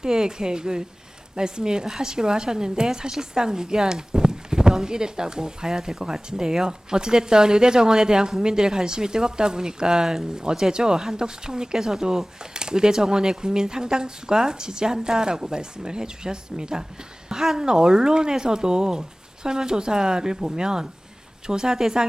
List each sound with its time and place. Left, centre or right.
0.0 s speech: centre